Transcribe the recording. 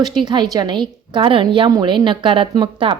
गोष्टी खायच्या नाही, कारण यामुळे नकारात्मकता.